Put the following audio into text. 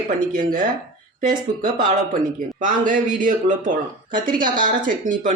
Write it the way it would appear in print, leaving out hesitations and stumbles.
பண்ணிக்கோங்க, ஃபேஸ்புக்கை ஃபாலோ பண்ணிக்கோங்க. வாங்க வீடியோக்குள்ளே போகலாம். கத்திரிக்காய் கார சட்னி.